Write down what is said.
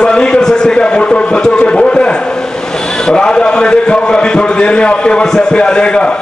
नहीं कर सकते क्या? वोटों बच्चों के वोट है। और आज आपने देखा होगा, अभी थोड़ी देर में आपके व्हाट्सएप पे आ जाएगा।